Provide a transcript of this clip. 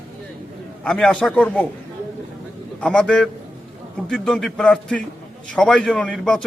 আমি আশা করব আমাদের প্রতিদ্বন্দ্বী প্রার্থী সবাই যেন নির্বাচন।